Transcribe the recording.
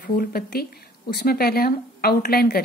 फूल पत्ती, उसमें पहले हम आउटलाइन करें।